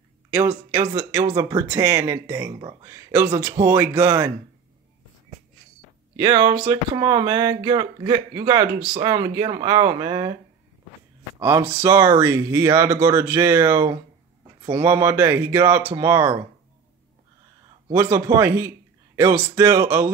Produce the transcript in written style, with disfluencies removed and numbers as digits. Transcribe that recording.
It was a pretending thing, bro. It was a toy gun. Yeah, officer, come on, man. You gotta do something to get him out, man. I'm sorry. He had to go to jail for one more day. He get out tomorrow. What's the point? It was still illegal.